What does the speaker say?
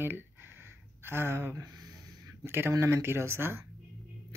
Él, que era una mentirosa.